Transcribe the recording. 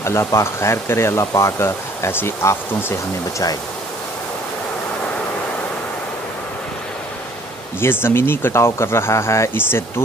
अल्लाह पाक खैर करे, अल्लाह पाक ऐसी आफतों से हमें बचाए। ये ज़मीनी कटाव कर रहा है, इससे दो।